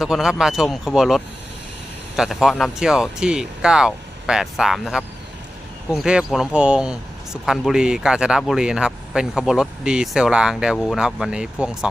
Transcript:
ทุกคนนะครับมาชมขบวนรถ จัดเฉพาะนำเที่ยวที่ 983 นะครับ กรุงเทพหัวลำโพง สุพรรณบุรี กาญจนบุรีนะครับ เป็นขบวนรถดีเซลรางแดวูนะครับ วันนี้พ่วง